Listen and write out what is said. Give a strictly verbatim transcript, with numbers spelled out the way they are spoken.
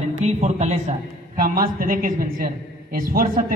Valentía y fortaleza, jamás te dejes vencer. Esfuérzate.